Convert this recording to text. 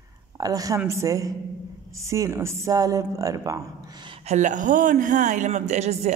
على 5 س أس سالب 4. هلأ هون هاي لما بدي أجزئها.